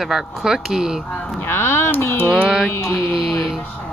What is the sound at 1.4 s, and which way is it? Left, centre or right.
Speech, left.